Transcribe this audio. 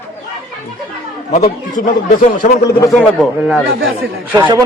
মাদক কিছু মাদক বেচন সেবন করলে তো বেচন লাগবো। সেবন।